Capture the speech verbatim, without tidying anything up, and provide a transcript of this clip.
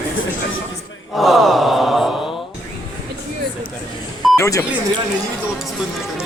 Люди. Блин, реально, я не видел.